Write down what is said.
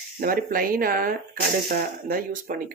இந்த மாதிரி ப்ளைனாக கடுகாக தான் யூஸ் பண்ணிக்கணும்.